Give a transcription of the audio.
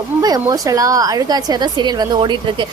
ரொம்ப எமோஷனலா அழுகாட்சியாக தான் சீரியல் வந்து ஓடிட்டு இருக்கு.